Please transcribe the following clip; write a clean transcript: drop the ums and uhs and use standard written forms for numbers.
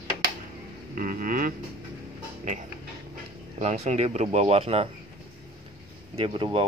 Nih, langsung dia berubah warna. Dia berubah.